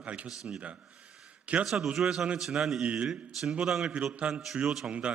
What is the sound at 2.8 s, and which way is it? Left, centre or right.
Speech, right.